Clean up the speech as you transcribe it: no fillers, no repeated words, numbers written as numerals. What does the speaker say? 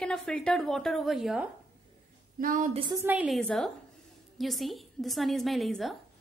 Taken a filtered water over here. Now this is my laser. You see, this one is my laser.